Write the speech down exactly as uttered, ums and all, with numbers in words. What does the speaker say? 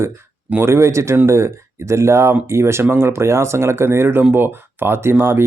മുറിവേറ്റിട്ടുണ്ട്. ഇതെല്ലാം ഈ വിഷമങ്ങൾ പ്രയാസങ്ങളൊക്കെ നേരിടുമ്പോൾ ഫാത്തിമ ബി.